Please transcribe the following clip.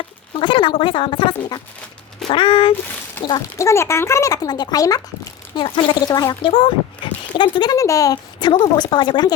뭔가 새로 나온 거고 해서 한번 사봤습니다. 이거랑 이거는 약간 카라멜 같은 건데 과일 맛? 전 이거 되게 좋아해요. 그리고 이건 두 개 샀는데 저 먹어보고 싶어가지고 한 개.